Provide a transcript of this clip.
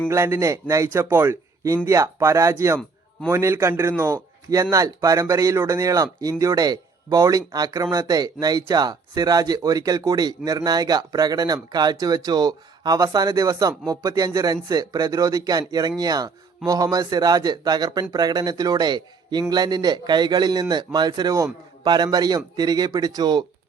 ഇംഗ്ലണ്ടിനെ നയിച്ചപ്പോൾ ഇന്ത്യ പരാജയം മുന്നിൽ കണ്ടിരുന്നു. എന്നാൽ പരമ്പരയിലുടനീളം ഇന്ത്യയുടെ ബൗളിംഗ് ആക്രമണത്തെ നയിച്ച സിറാജ് ഒരിക്കൽ കൂടി നിർണായക പ്രകടനം കാഴ്ചവെച്ചു. അവസാന ദിവസം 35 റൺസ് പ്രതിരോധിക്കാൻ ഇറങ്ങിയ മുഹമ്മദ് സിറാജ് തകർപ്പൻ പ്രകടനത്തിലൂടെ ഇംഗ്ലണ്ടിന്റെ കൈകളിൽ നിന്ന് മത്സരവും പരമ്പരയും തിരികെ പിടിച്ചു.